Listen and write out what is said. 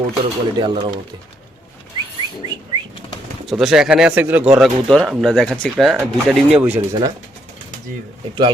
কবুতরের কোয়ালিটি আল্লাহর রহমতে। তো দর্শক, এখানে আছে একটা গররা কবুতর, আমরা দেখাচ্ছি একটা, দুইটা ডিম নিয়ে বসে রয়েছে না? জি। একটু।